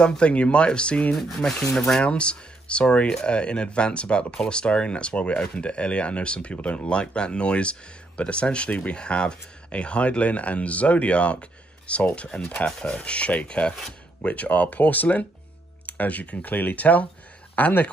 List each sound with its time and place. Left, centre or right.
0.2 s speech: left
1.1 s speech: centre
2.0 s speech: left